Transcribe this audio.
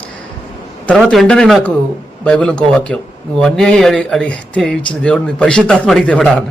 తర్వాత వెంటనే నాకు బైబిల్ ఇంకో వాక్యం, నువ్వు అన్నీ అడిగితే ఇచ్చిన దేవుడు నీకు పరిశుద్ధాత్మ అడిగితే ఇవ్వడా అన్నాడు.